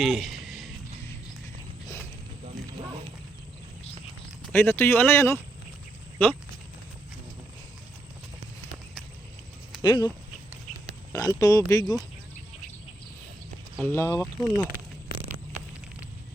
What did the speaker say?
Ay, natuyuan na yan, oh. No? Ayun, oh. Wala ang tubig, oh. Ang lawak nun, oh.